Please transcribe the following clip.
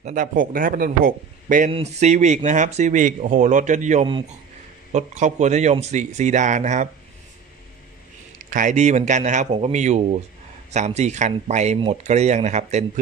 อันดับ 6 นะครับอันดับ 6 เป็น Civic นะครับ Civic โอ้โห รถยอดนิยม รถครอบครัวนิยมซีดานนะครับ ขายดีเหมือนกันนะครับ ผมก็มีอยู่ 3-4 คันไปหมดเกลี้ยงนะครับเต็นท์